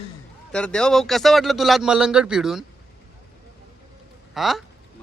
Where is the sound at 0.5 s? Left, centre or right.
Centre.